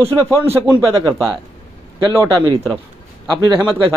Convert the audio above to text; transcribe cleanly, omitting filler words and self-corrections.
उसमें फ़ौरन सुकून पैदा करता है कि लौटा मेरी तरफ, अपनी रहमत का।